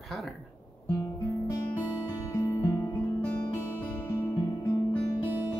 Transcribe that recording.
Pattern.